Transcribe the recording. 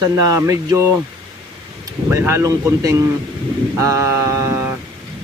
Na medyo may halong konting.